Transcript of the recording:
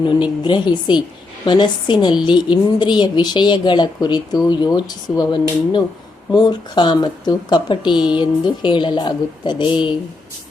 ನಿಗ್ರಹಿಸಿ ಮನಸ್ಸಿನಲ್ಲಿ ಇಂದ್ರಿಯ ವಿಷಯಗಳ ಕುರಿತು ಯೋಚಿಸುವವನನ್ನು ಮೂರ್ಖ ಮತ್ತು ಕಪಟಿ ಎಂದು ಹೇಳಲಾಗುತ್ತದೆ.